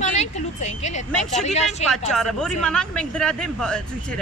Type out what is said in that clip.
Իմանայինք կլուծեինք էլի այդ Մենք չգիտենք պատճառը, որ իմանանք, մենք դրա դեմ ցույցեր։